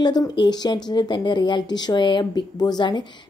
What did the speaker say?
ഉള്ളതും ഏഷ്യാനെറ്റിന്റെ തന്നെ reality ഷോയായ big boss ആണ്.